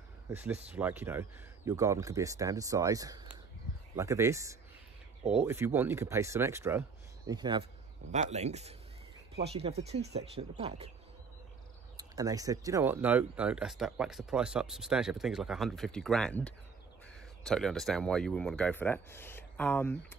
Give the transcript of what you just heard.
The solicitors were like, you know, your garden could be a standard size, like this, or if you want, you can pay some extra and you can have that length, plus you can have the T section at the back. And they said, you know what, no, that whacks the price up substantially. I think it's like 150 grand. Totally understand why you wouldn't want to go for that.